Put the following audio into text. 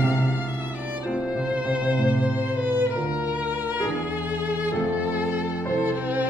(no speech)